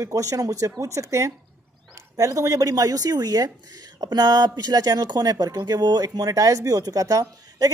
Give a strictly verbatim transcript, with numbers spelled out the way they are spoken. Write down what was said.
Question हो मुझसे पूछ सकते हैं। पहले तो मुझे बड़ी मायूसी हुई है अपना पिछला चैनल खोने पर, क्योंकि वो एक मोनेटाइज भी हो चुका था, लेकिन।